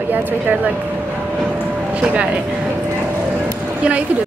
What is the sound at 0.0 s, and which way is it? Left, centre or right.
Speech, right.